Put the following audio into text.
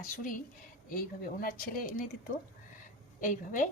শাশুড়ি এইভাবে ওনার ছেলে এনে দিত এইভাবে।